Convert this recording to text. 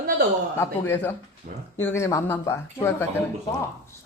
Another one. 맛보기 위해서. 뭐야? 이거 그냥 맛만 봐. 좋아할 것 같아. 다 먹었어.